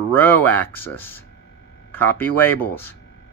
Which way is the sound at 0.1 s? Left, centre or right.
Centre.